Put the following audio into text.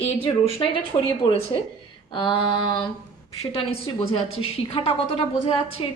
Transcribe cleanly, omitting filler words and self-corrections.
এর যে রোশনাইটা ছড়িয়ে পড়েছে সেটা নিশ্চয়ই বোঝা যাচ্ছে। শিখাটা কতটা বোঝা যাচ্ছে।